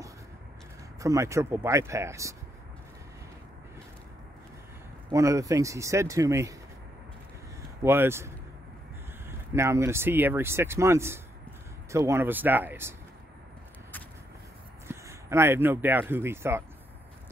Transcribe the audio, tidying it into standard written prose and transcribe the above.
From my triple bypass. One of the things he said to me was, now I'm going to see you every 6 months till one of us dies. And I have no doubt who he thought.